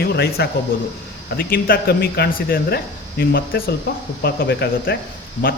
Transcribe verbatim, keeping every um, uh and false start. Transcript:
ನೀವು ರೈಸ್ ಹಾಕೋಬೋದು. ಅದಕ್ಕಿಂತ ಕಮ್ಮಿ ಕಾಣಿಸಿದೆ ಅಂದರೆ ನೀವು ಮತ್ತೆ ಸ್ವಲ್ಪ ಉಪ್ಪು ಹಾಕೋಬೇಕಾಗುತ್ತೆ. ಮತ್ತೆ.